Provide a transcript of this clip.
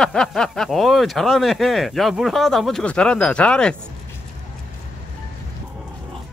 잘하네. 야, 물 하나도 안 묻히고 잘한다. 잘해.